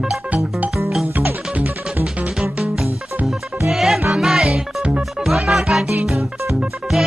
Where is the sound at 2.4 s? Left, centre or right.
Centre.